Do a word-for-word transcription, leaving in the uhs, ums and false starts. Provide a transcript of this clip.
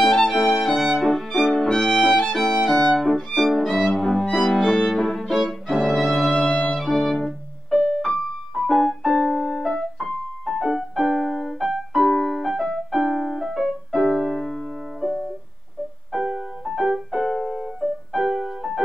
(no speech)